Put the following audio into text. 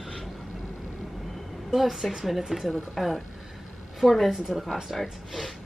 We'll have 6 minutes until the 4 minutes until the class starts.